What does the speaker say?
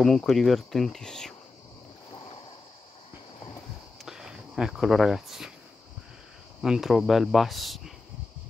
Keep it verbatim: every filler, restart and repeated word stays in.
Comunque divertentissimo. Eccolo ragazzi, un altro bel bass.